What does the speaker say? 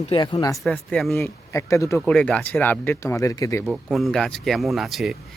কিন্তু এখন আস্তে আস্তে আমি একটা দুটো করে গাছের আপডেট তোমাদেরকে দেব, কোন গাছ কেমন আছে।